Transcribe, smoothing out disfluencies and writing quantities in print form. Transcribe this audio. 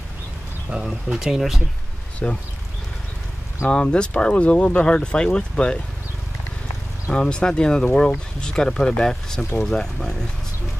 Retainers here. So this part was a little bit hard to fight with, but it's not the end of the world. You just got to put it back, simple as that. But it's